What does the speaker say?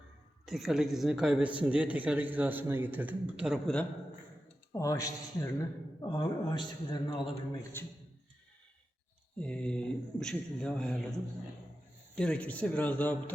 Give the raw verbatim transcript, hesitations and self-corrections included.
Tekerlek izini kaybetsin diye tekerlek hizasına getirdim. Bu tarafı da ağaç dişlerini, ağaç diplerini alabilmek için ee, bu şekilde ayarladım. Gerekirse biraz daha bu